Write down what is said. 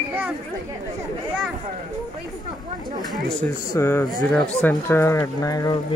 This is Giraffe Center at Nairobi.